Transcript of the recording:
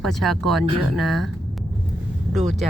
ประชากรเยอะนะ ดูจาก